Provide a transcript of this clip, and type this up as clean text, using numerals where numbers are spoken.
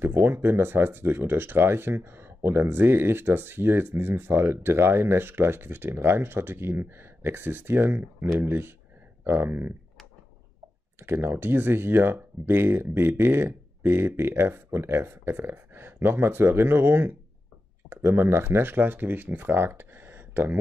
Gewohnt bin. Das heißt, ich durch Unterstreichen und dann sehe ich, dass hier jetzt in diesem Fall drei Nash-Gleichgewichte in Reihenstrategien existieren, nämlich genau diese hier, B, B, B, B, B, F und F, F, F. Nochmal zur Erinnerung, wenn man nach Nash-Gleichgewichten fragt, dann